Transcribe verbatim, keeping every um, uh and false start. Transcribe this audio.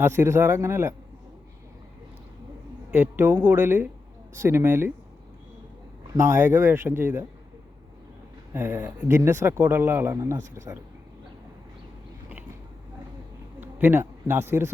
Naseer sir അങ്ങനെയല്ല. ഏറ്റവും കൂടുതൽ സിനിമയിൽ നായക വേഷം ചെയ്ത ഗിന്നസ് റെക്കോർഡുള്ള ആളാണ് നസീർ സാറ്. പിന്നെ നസീർ.